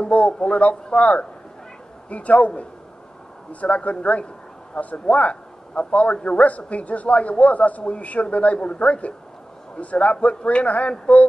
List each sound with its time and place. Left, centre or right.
0.0 s a man's voice: left
0.3 s a man's voice: left
3.6 s a man's voice: left